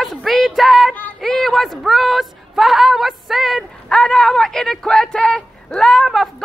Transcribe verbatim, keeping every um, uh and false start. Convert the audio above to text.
Was beaten, he was bruised for our sin and our iniquity. Lamb of